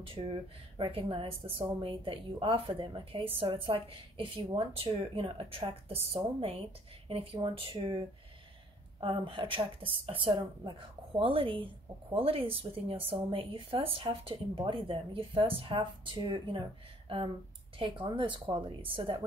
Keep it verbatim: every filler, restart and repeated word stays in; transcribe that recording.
To recognize the soulmate that you are for them, okay? So it's like if you want to, you know, attract the soulmate, and if you want to um, attract this, a certain like quality or qualities within your soulmate, you first have to embody them. You first have to, you know, um, take on those qualities so that when